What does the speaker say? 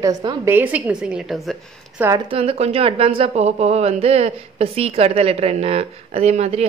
Letters தான் பேசிக் missing letters. So அடுத்து வந்து கொஞ்சம் அட்வான்ஸாக போக போக வந்து இப்போ சிக்கு அடுத்த லெட்டர் என்ன, அதே மாதிரி.